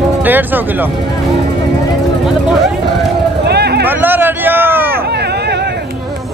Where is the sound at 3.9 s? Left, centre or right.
Centre.